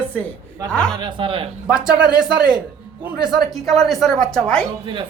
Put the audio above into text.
বাচ্চাটা রেসারের। কোন রেসারে, কি কালার রেসারের বাচ্চা ভাই? সবজি।